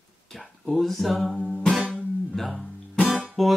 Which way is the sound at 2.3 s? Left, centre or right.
Centre.